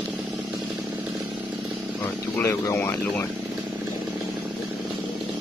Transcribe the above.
Rồi chú leo ra ngoài luôn rồi.